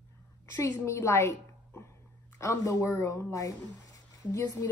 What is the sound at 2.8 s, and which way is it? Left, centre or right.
Speech, left.